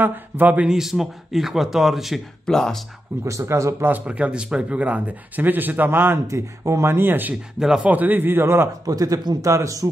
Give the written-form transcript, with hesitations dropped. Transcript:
Va benissimo il 14 Plus, in questo caso Plus perché ha il display più grande. Se invece siete amanti o maniaci della foto e dei video, allora potete puntare su.